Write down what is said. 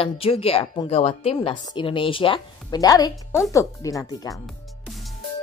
Dan juga punggawa timnas Indonesia menarik untuk dinantikan.